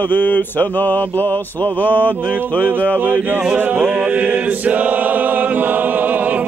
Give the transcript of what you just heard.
Явився нам благословенний, хто йде в ім'я Господнє.